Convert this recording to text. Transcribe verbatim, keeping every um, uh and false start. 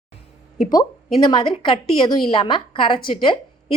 இப்போது இந்த மாதிரி கட்டி எதுவும் இல்லாமல் கரைச்சிட்டு.